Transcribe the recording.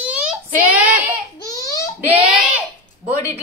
C D. Board.